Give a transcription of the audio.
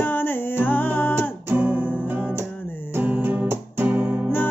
जाने।